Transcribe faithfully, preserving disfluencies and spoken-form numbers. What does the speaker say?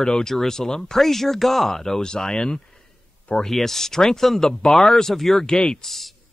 O Jerusalem. Praise your God, O Zion, for he has strengthened the bars of your gates.